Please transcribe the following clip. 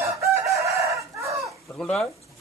పట్టుకుంటా.